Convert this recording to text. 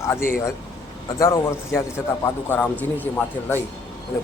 આજે હજારો વર્ષ થયા છે છતાં પાદુકા રામજીની જે માથે લઈ અને.